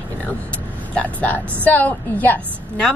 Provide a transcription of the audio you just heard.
You know, that's that. So yes, now.